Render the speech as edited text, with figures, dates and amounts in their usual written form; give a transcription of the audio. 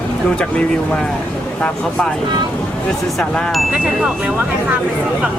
ดูจากรีวิวมาตามเขาไปเพื่อซื้อซาร่า ก็ฉันบอกแล้วว่าให้ข้ามไปซื้อฝั่ง